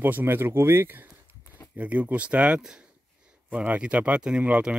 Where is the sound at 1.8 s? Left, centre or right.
Right.